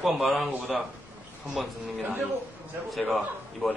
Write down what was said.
번 말하는 것보다 한 번 듣는 게 나으니 제가 이번에.